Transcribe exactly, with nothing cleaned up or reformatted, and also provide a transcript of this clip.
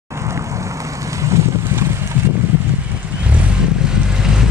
(no speech)